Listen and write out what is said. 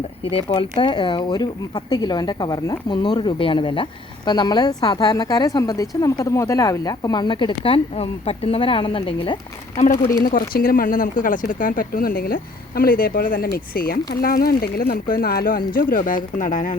ഇതേപോലത്തെ ഒരു 10 കിലോന്റെ കവറിന് 300 രൂപയാണ് വില. അപ്പോൾ നമ്മൾ സാധാരണക്കാരെ സംബന്ധിച്ച് നമുക്കത് മുതലാവില്ല. അപ്പോൾ മണ്ണൊക്കെ എടുക്കാൻ പറ്റുന്നവരാണെന്നുണ്ടെങ്കിൽ നമ്മുടെ കുടിയിൽ നിന്ന് കുറച്ചെങ്കിലും മണ്ണ് നമുക്ക് കളച്ചെടുക്കാൻ പറ്റുമെന്നുണ്ടെങ്കിൽ നമ്മൾ ഇതേപോലെ തന്നെ മിക്സ് ചെയ്യാം. അല്ലാന്നുണ്ടെങ്കിൽ നമുക്ക് 4ഓ 5ഓ ഗ്രോ ബാഗൊക്കെ നടാനാണ്.